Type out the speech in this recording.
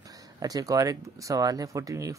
अच्छा, एक और एक सवाल है, 40।